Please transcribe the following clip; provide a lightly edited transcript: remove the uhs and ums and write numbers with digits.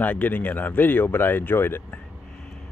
Not getting it on video, but I enjoyed it.